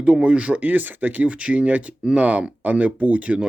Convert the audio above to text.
Думаю, що иск таки вчинять нам, а не Путіну.